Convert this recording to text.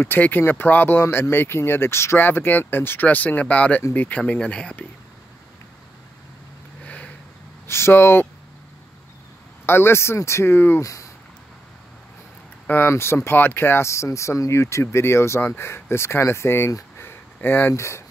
Taking a problem and making it extravagant and stressing about it and becoming unhappy. So I listened to some podcasts and some YouTube videos on this kind of thing, and